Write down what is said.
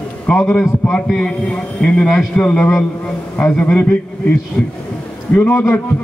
Congress party in the national level has a very big history. You know that.